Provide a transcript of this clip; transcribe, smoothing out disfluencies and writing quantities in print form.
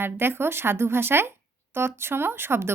আর দেখো, সাধু ভাষায় তৎসম শব্দ।